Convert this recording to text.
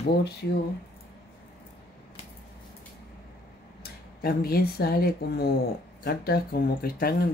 Divorcio. También sale como cartas como que están en